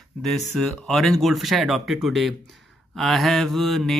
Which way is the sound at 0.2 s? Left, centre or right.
Centre.